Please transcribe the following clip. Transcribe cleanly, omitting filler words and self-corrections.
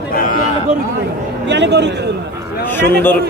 সুন্দর।